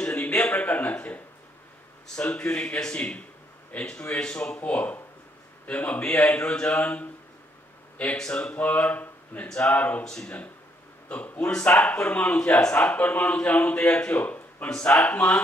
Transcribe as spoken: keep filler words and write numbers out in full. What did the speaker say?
એ બે પ્રકારના થયા. Sulphuric acid H two S O four, તેમાં બે હાઇડ્રોજન, એક સલ્ફર અને ચાર ઓક્સિજન, તો કુલ સાત પરમાણુ થયા. સાત પરમાણુ થયા, અણુ તૈયાર થયો. પણ સાતમાં.